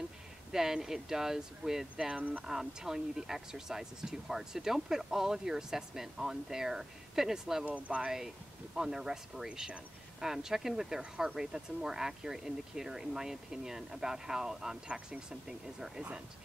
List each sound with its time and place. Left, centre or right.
0.5 s speech: centre
7.6 s speech: right
8.7 s speech: centre